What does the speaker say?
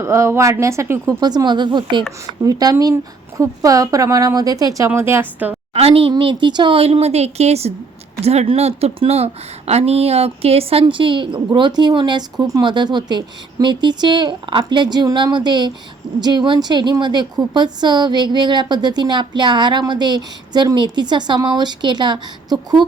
वाढण्यासाठी खूपच मदत होते. व्हिटामिन खूप प्रमाणामध्ये त्याच्यामध्ये असतं आणि मेथीच्या ऑइलमध्ये केस झडणं, तुटणं आणि केसांची ग्रोथही होण्यास खूप मदत होते. मेथीचे आपल्या जीवनामध्ये, जीवनशैलीमध्ये खूपच वेगवेगळ्या पद्धतीने आपल्या आहारामध्ये जर मेथीचा समावेश केला तर खूप.